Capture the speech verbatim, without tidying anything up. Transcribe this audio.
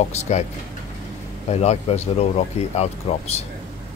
Rockscape. They like those little rocky outcrops.